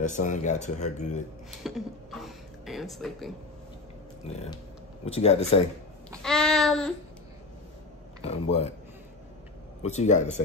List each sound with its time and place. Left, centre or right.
0.0 s speech: left
1.6 s speech: centre
5.0 s speech: centre
6.0 s a sound: centre
8.2 s speech: centre
9.8 s speech: centre